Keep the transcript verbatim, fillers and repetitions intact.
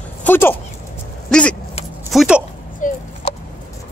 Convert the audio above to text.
Fuito! Lizzie! Fuito!